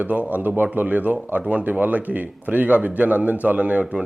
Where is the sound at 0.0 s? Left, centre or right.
Right.